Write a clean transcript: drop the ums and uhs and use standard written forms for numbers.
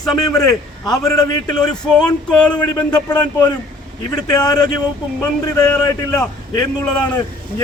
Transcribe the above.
സമയം വരെ അവരുടെ വീട്ടിൽ ഒരു ഫോൺ കോൾ വഴി ബന്ധപ്പെടാൻ പോലും ഇവിടുത്തെ ആരോഗ്യവകുപ്പ് മന്ത്രി തയ്യാറായിട്ടില്ല എന്നുള്ളതാണ്.